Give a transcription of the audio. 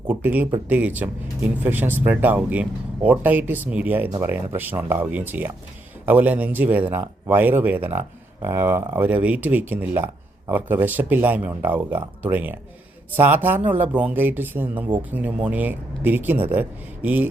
കുട്ടികളിൽ പ്രത്യേകിച്ചും infection spread ആവുകയും ഓട്ടൈറ്റിസ് മീഡിയ എന്ന് പറയുന്ന പ്രശ്നം ഉണ്ടാവുകയും ചെയ്യാം. അതുപോലെ നെഞ്ചുവേദന, വയറുവേദന, അവർ വെയിറ്റ് വയ്ക്കുന്നില്ല, അവർക്ക് വിശപ്പില്ലായ്മ ഉണ്ടാവുക തുടങ്ങിയ സാധാരണയുള്ള ബ്രോങ്കൈറ്റിസിൽ നിന്നും വോക്കിംഗ് ന്യൂമോണിയയെ തിരിക്കുന്നത് ഈ